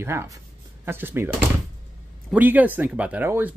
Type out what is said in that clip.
You have. That's just me, though. What do you guys think about that? I always